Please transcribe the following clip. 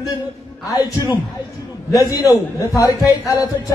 አይችሉም። ለዚህ ነው ለታሪካዊ ጠላቶች።